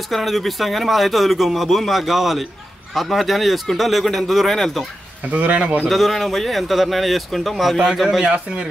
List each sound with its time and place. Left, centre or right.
0.1 s speech: centre
5.3 s a man's voice: right
5.9 s speech: centre
8.3 s a man's voice: centre